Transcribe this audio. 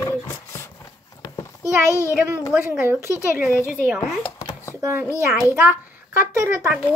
이 아이 이름은 무엇인가요? 퀴즈를 내주세요. 지금 이 아이가 카트를 타고.